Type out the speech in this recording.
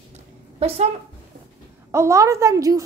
But a lot of them do